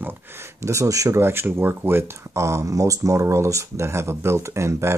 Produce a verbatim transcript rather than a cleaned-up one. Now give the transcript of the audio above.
Mode. And this should actually work with um, most Motorola's that have a built-in battery.